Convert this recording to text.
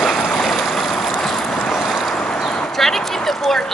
Try to keep the board